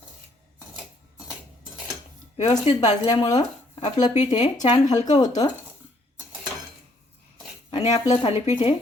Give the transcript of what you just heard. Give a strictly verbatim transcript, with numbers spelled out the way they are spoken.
व्यवस्थित भाजल्यामुळं आपलं पीठ हे छान हलकं होतं आणि आपलं थालीपीठ हे.